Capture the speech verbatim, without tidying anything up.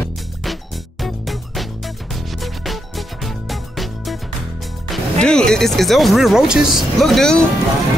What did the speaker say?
Dude, is, is those real roaches? Look, dude.